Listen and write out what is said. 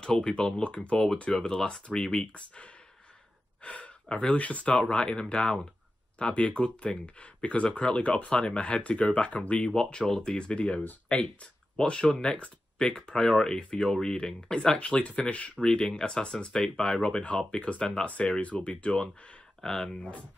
Told people I'm looking forward to over the last 3 weeks. I really should start writing them down. That'd be a good thing, because I've currently got a plan in my head to go back and re-watch all of these videos. 8. What's your next big priority for your reading? It's actually to finish reading Assassin's Fate by Robin Hobb, because then that series will be done, and